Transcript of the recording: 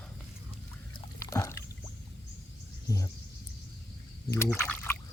นี่ครับ อยู่